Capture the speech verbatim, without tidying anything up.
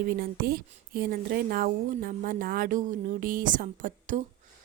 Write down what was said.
ವಿನಂತಿ ಏನಂದರೆ, ನಾವು ನಮ್ಮ ನಾಡು ನುಡಿ ಸಂಪತ್ತು.